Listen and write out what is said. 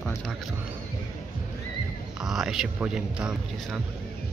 A takto. A ešte pôjdem tam, kde sám.